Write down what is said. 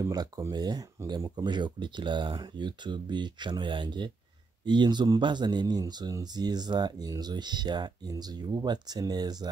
Murakomeye mwe mukomeje gukurikira YouTube channel yanjye. Iyi nzu mbazaniye ni inzu nziza, inzu nshya, inzu yubatse neza.